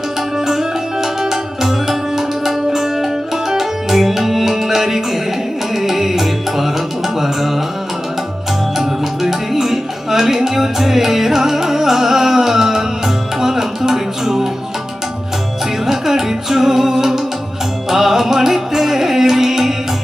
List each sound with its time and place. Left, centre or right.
1.2 s tabla: centre
3.6 s music: centre
8.8 s music: centre
15.9 s music: centre